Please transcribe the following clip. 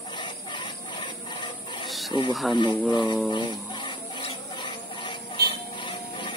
Subhanallah.